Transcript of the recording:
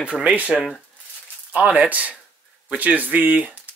Information on it, which is the